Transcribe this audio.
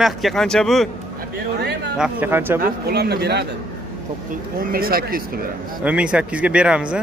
Naqdga qancha bu? Naqdga qancha bu? Qo'limni beradi. 10 800 qilib beramiz. 10 800 ga beramiz.